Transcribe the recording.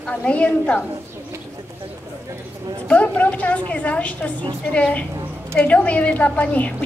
A nejen tam. Sbor pro občanské záležitosti, které v té době vedla paní